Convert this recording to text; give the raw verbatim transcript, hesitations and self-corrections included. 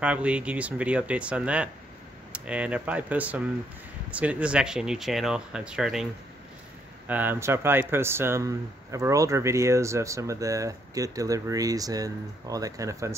Probably give you some video updates on that, and I'll probably post some. It's gonna, this is actually a new channel I'm starting, um, so I'll probably post some of our older videos of some of the goat deliveries and all that kind of fun.